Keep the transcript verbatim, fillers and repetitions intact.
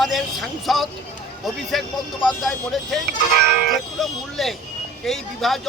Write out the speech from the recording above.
আমাদের সাংসদ অভিষেক বন্দ্যোপাধ্যায় বলেছেন, যে কোনো মূল্যে এই বিভাজন।